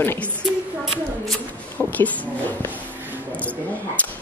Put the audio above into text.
Nice. Oh, kiss.